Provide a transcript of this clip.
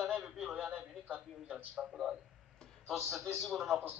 Ne bi bilo, ja ne bi nikad bio igrač i tako dalje. To si se ti sigurno.